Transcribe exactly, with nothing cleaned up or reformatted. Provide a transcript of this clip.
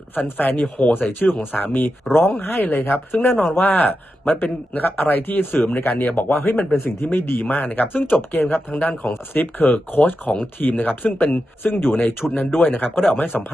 แฟนๆนี่โห่ใส่ชื่อของสามีร้องไห้เลยครับ ซึ่งแน่นอนว่ามันเป็นนะครับอะไรที่สื่ออเมริกันเนี่ยบอกว่าเฮ้ยมันเป็นสิ่งที่ไม่ดีมากนะครับ ซึ่งจบเกมครับทางด้านของสตีฟเคอร์โค้ชของทีมนะครับซึ่งเป็นซึ่งอยู่ในชุดนั้นด้วยนะครับก็ได้ออกมาให้สัมภาษณ์